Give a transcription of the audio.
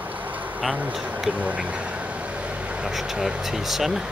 And good morning. Hashtag TSUN.